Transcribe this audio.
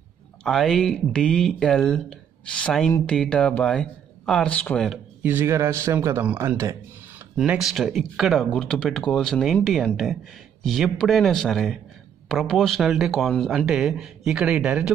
IDL sine theta by R square. ఈజీగా రాసాం కదమ్మా, అంతే. నెక్స్ట్ ఇక్కడ గుర్తుపెట్టుకోవాల్సింది ఏంటి అంటే ఎప్పుడైనా సరే ప్రపోర్షనాలిటీ అంటే ఇక్కడ ఈ డైరెక్ట్.